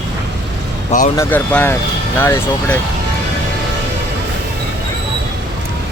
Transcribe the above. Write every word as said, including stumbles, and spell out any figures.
ભાવનગર પાસે નાળી ચોકડે.